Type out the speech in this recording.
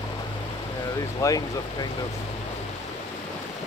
Yeah, these lines have kind of